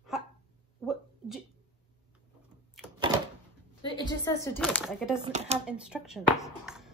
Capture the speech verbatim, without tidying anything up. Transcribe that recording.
How, what? It just says to do it. Like, it doesn't have instructions.